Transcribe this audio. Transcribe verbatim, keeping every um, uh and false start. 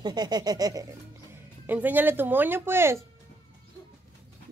Enséñale tu moño, pues.